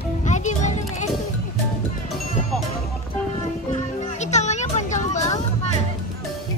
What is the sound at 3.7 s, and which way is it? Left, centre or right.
Music, left.